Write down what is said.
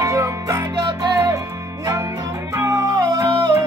I'm back out there on the road.